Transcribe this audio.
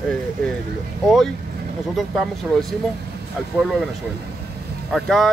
Hoy nosotros estamos, se lo decimos al pueblo de Venezuela. Acá.